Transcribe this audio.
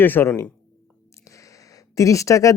সরণি। 30 টাকা।